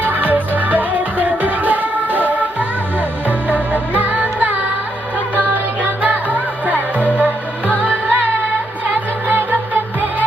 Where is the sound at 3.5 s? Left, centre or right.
Right.